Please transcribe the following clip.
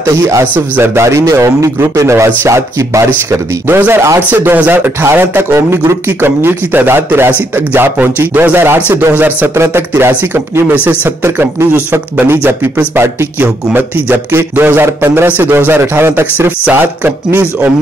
ही आसिफ जरदारी ने omni group पे नवाजिशात की बारिश कर दी। 2008 से 2018 तक ओमनी ग्रुप की कंपनियों की तादाद 83 तक जा पहुंची। 2008 से 2017 तक 83 कंपनियों में से 70 कंपनी उस वक्त बनी जब पीपल्स पार्टी की हुकूमत थी, जबकि 2015 से 2018 तक सिर्फ 7 कंपनीज ओमनी।